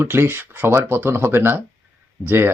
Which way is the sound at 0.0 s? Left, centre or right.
Right.